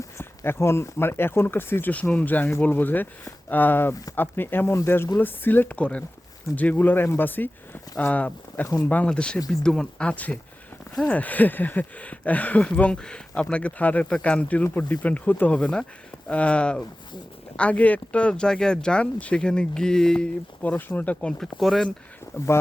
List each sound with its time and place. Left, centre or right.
0.2 s speech: left; by 20.2 s centre
20.6 s speech: left; by 21.8 s centre